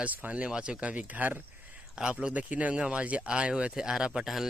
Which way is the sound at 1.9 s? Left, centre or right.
Centre.